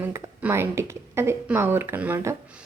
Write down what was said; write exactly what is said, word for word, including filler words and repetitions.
ఇంకా మా ఇంటికి, అదే మా ఊరికి అనమాట.